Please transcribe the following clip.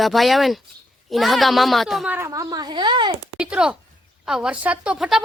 આ ભાઈ આવે ને એના હગા મામા હતા. મારા મામા હે. મિત્રો, આ વરસાદ તો ફટાફટ.